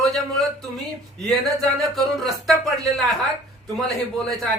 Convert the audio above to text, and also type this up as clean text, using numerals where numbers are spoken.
दरवाजामुळे तुम्ही येणं जाणं करून रस्ता पडलेला आहात. तुम्हाला हे बोलायचं.